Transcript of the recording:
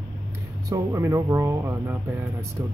So, I mean, overall, not bad. I still